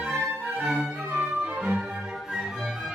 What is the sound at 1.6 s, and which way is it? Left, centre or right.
Music, centre.